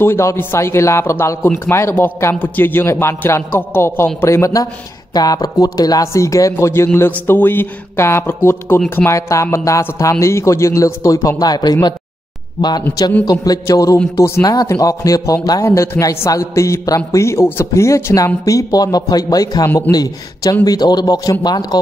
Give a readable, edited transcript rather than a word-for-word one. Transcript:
ទួយដល់វិស័យកីឡាប្រដាល់គុនខ្មែររបស់កម្ពុជាយើងឲ្យបានច្រើនកុះករផងប្រិយមិត្តណា។ ការប្រកួតកីឡា SEA Games ក៏យើងលើកស្ទួយ ការប្រកួតគុនខ្មែរតាមបណ្ដាស្ថានីយ៍ក៏យើងលើកស្ទួយផងដែរប្រិយមិត្ត។ បាទអញ្ចឹងកុំភ្លេចចូលរួមទស្សនាទាំងអស់គ្នាផងដែរនៅថ្ងៃសៅរ៍ទី7ឧសភាឆ្នាំ2023ខាងមុខនេះ។ អញ្ចឹងវីដេអូរបស់ខ្ញុំបានក៏